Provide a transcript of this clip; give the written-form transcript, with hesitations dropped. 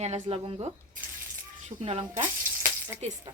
এলাচ, লবঙ্গ, শুকনো লঙ্কা, তেজপাতা।